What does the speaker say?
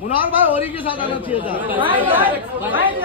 मुनावर भाई होरी के साथ आना चाहिए था।